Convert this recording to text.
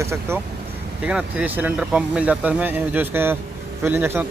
देख सकते हो, ठीक है ना। 3 सिलेंडर पंप मिल जाता है इसमें, जो इसके फ्यूल इंजेक्शन।